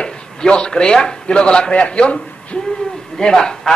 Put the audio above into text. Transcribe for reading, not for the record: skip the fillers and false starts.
Dios crea y luego la creación lleva a